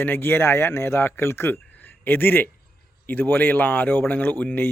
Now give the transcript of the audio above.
ജനകീയരായ നേതാക്കൾക്ക് എതിരെ ഇതുപോലെയുള്ള ആരോപണങ്ങൾ.